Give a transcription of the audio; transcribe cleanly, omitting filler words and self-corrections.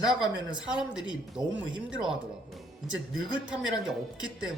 지나가면은 사람들이 너무 힘들어 하더라고요. 이제 느긋함이란 게 없기 때문에.